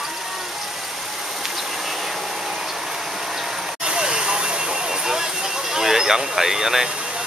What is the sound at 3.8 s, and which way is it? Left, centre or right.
Vehicle, right.